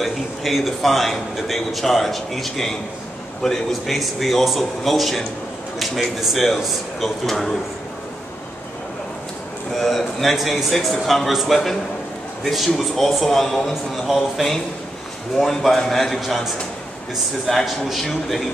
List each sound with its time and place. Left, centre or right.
0.0 s a man's voice: centre
9.8 s a man's voice: centre
17.5 s a man's voice: centre